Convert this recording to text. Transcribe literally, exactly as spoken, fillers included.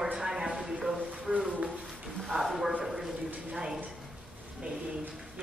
More time after we go through uh, the work that we're gonna do tonight, maybe,